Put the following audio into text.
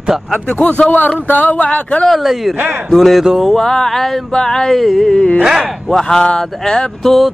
Cabdikuusa waa runtaa, waxaa kaloo la yidhi dunidu waa caynbacay, waxaad ceebtu.